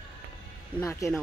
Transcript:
Knocking on.